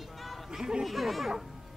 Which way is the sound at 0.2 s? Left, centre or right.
Centre.